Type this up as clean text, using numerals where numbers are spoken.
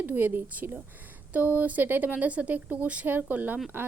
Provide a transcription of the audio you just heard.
ধুয়ে দিচ্ছিল। তো সেটাই তোমাদের সাথে একটুকু শেয়ার করলাম। আর